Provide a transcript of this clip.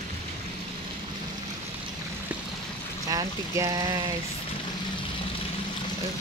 Cantik guys.